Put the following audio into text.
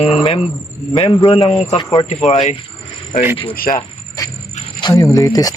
Membro ng Sub 44 ay ayun po siya. Ay, yung latest.